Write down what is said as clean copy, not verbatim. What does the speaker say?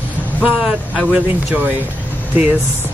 But I will enjoy this.